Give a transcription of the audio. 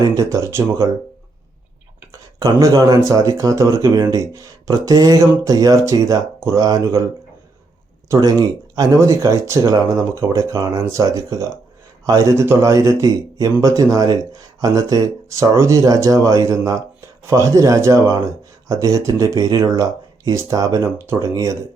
ഖുർആനിന്റെ തർജ്ജമകൾ, കണ്ണു കാണാൻ സാധിക്കാത്തവർക്ക് വേണ്ടി പ്രത്യേകം തയ്യാർ ചെയ്ത ഖുർആനുകൾ തുടങ്ങി അനവധി കാഴ്ചകളാണ് നമുക്കവിടെ കാണാൻ സാധിക്കുക. 1984 അന്നത്തെ സൗദി രാജാവായിരുന്ന ഫഹദ് രാജാവാണ് അദ്ദേഹത്തിന്റെ പേരിലുള്ള ഈ സ്ഥാപനം തുടങ്ങിയത്.